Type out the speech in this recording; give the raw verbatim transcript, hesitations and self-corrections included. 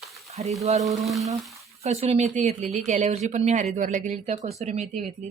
हरिद्वारवरून कसुरी मेथी घेतलेली. गेल्या वर्षी पण मी हरिद्वारला गेलेली, तर कसुरी मेथी घेतली.